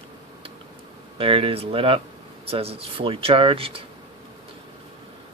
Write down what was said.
There it is, lit up. It says it's fully charged.